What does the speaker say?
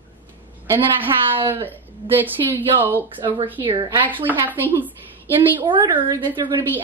And then I have the two yolks over here. I actually have things in the order that they're going to be